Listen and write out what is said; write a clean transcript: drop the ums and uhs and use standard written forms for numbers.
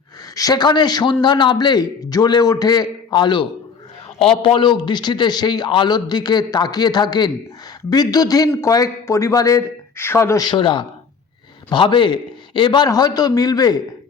সেখানে সন্ধ্যা নামলেই জ্বলে ওঠে আলো। অপলক দৃষ্টিতে সেই আলোর দিকে তাকিয়ে থাকেন বিদ্যুৎহীন কয়েক পরিবারের সদস্যরা। ভাবে, এবার হয়তো মিলবে।